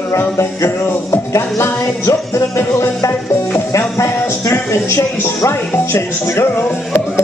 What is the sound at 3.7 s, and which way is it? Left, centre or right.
Speech, left.